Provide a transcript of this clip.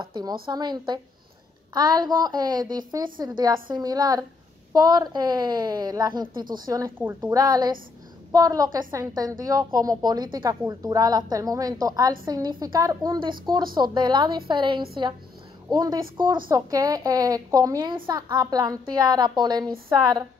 Lastimosamente, algo difícil de asimilar por las instituciones culturales, por lo que se entendió como política cultural hasta el momento, al significar un discurso de la diferencia, un discurso que comienza a plantear, a polemizar.